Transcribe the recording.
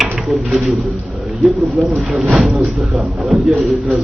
Проходили люди. Є проблема, яка у нас з дахами. Да? Є якраз.